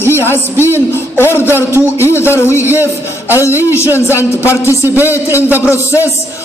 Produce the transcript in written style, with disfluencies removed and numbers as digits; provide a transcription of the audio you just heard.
He has been ordered to either we give allegiance and participate in the process.